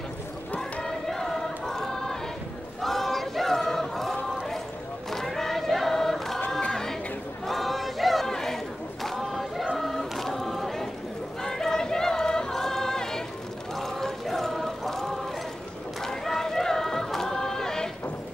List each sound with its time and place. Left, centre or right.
0.8 s choir: centre
6.6 s choir: centre
7.4 s choir: centre
11.4 s choir: centre
13.7 s chant: centre
16.0 s a sound: centre